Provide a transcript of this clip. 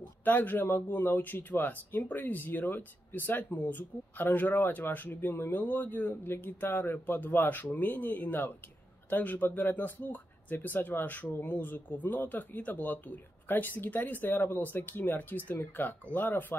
Также я могу научить вас импровизировать, писать музыку, аранжировать вашу любимую мелодию для гитары под ваши умения и навыки, а также подбирать на слух, записать вашу музыку в нотах и табулатуре. В качестве гитариста я работал с такими артистами, как Лара.